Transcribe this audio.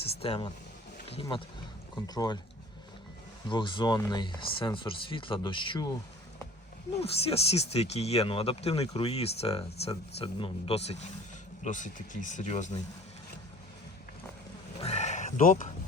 Система, клімат, контроль, двохзонний сенсор світла, дощу. Ну, всі асісти, які є, ну, адаптивний круїз, це, ну, досить такий серйозний доп.